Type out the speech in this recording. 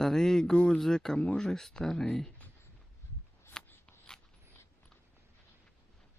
Старий гудзик, а може й старий.